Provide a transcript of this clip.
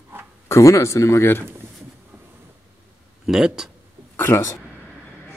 Kein Wunder, dass der nimmer geht. Net? Krass.